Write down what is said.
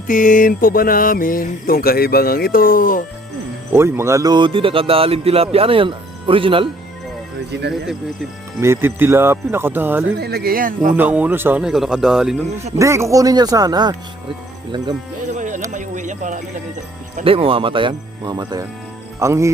Tin po ba namin itong kahibangang ito? Oy, mga lodi, nakadalin tilapia. Ano yan? Original? Original native, native. Native tilapia, nakadali. Saan ilagay yan? Una-una sana, ikaw nakadali nun. Hindi, kukunin niya sana. Aray, langgam. May ano, may uwi yan para ano ilagay sa Hindi, mamamatayan. Mamamatayan. Ang